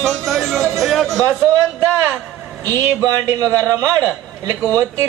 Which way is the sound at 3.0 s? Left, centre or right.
Right.